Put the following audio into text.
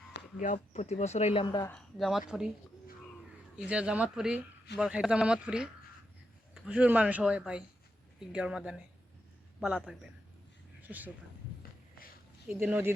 ঈদগাহ প্রতি বছর আইলে আমরা জামাত পড়ি, ঈদের জামাত পড়ি, বরখাই জামাত পড়ি, প্রচুর মানুষ হয় ভাই ঈদগাহের ময়দানে। ভালো থাকবেন, সুস্থ থাকবেন। ঈদের নদী।